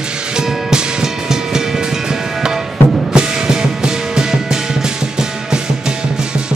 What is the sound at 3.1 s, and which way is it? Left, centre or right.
Music, centre.